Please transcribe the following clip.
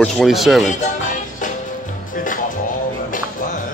427.